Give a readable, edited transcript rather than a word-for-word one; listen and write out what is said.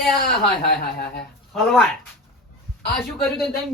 હાય હાય હાય હાય. હલવાય. આ શું કર્યું તને?